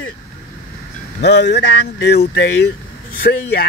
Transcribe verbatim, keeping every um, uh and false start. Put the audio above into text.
Người đang điều trị suy giảm.